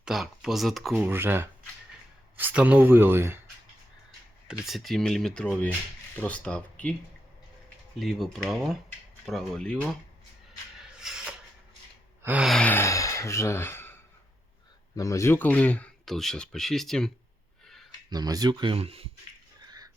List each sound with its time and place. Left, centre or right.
0.0 s speech: centre
4.6 s speech: centre
7.9 s speech: centre
10.8 s shuffle: centre
12.2 s a man's voice: centre
14.9 s speech: centre
18.1 s speech: centre
19.6 s a sound: centre